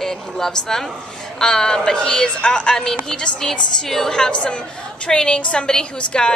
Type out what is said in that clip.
and he loves them. But he is, I mean, he just needs to have some training, somebody who's got